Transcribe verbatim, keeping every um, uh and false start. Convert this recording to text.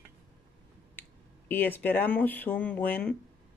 Y esperamos un buen.